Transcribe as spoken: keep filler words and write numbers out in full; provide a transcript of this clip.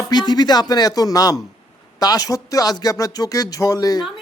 পৃথিবীতে আপনার এত নাম, তা সত্ত্বেও আজকে আপনার চোখের জলে।